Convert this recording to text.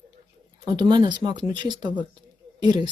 От у мене смак, ну, чисто от ірис.